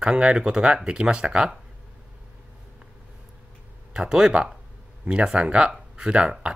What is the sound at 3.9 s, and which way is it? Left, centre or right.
Speech, centre.